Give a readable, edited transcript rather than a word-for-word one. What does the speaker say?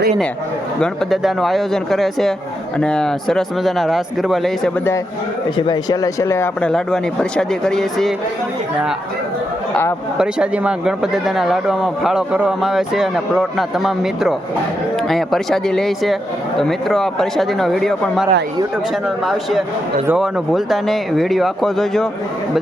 મળીને ગણપતિ દાદાનું આયોજન કરે છે અને સરસ મજાના રાસ ગરબા લે છે બધાય. પછી ભાઈ છેલ્લે છેલ્લે આપણે લાડવાની પ્રસાદી કરીએ છીએ અને આ પ્રસાદીમાં ગણપતિ દાદાના લાડવામાં ફાળો કરવામાં આવે છે અને પ્લોટના તમામ મિત્રો અહીંયા પ્રસાદી લે છે. તો મિત્રો, આ પ્રસાદીનો વિડીયો પણ મારા યુટ્યુબ ચેનલમાં આવશે, તો જોવાનું ભૂલતા નહીં. વિડીયો આખો જોજો.